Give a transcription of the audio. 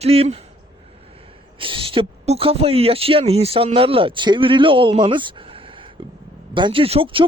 İşte bu kafayı yaşayan insanlarla çevrili olmanız bence çok çok.